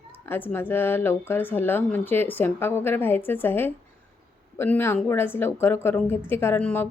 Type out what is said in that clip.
आज माझं लवकर झालं, म्हणजे स्वयंपाक वगैरे व्हायचंच आहे, पण मी आंघोळ आज लवकर करून घेतली, कारण मग.